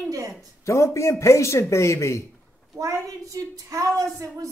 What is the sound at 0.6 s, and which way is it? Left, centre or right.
A man's voice, left.